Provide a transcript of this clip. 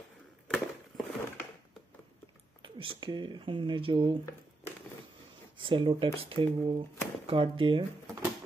तो इसके हमने जो सेलो टेप्स थे वो काट दिए हैं।